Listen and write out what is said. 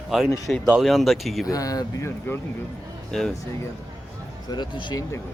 Aynı şey Dalyan'daki gibi. He, biliyorum, gördüm gördüm. Evet. Şey geldi. Ferhat'ın şeyini de gördüm.